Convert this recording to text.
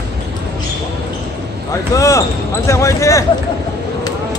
나이스! 안생 화이팅!